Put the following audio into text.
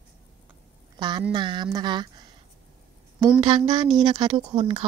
ร้านน้ำนะคะ มุมทางด้านนี้นะคะ ทุกคนเขา